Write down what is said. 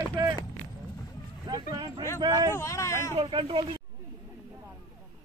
Control, control.